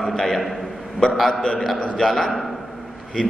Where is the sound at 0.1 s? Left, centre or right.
Centre.